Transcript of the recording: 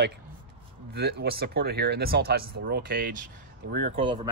Like what's supported here, and this all ties into the roll cage, the rear coilover.